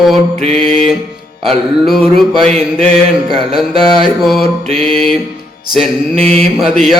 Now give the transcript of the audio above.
போற்றி. அல்லுரு பைந்தேன் கலந்தாய் போற்றி. சென்னி மதிய.